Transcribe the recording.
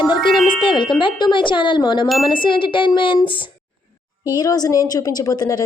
అందరికీ నమస్తే, welcome back to my channel Mounama Manasu entertainments. ఈరోజు నేను చూపించబోతున్న